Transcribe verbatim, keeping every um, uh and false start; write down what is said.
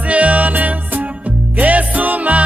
Que su